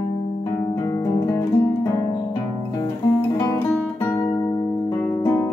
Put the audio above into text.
(no speech)